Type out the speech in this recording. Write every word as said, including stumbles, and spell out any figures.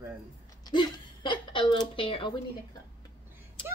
A little pear. Oh, we need a cup.